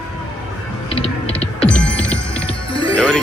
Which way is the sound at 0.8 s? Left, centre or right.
Centre.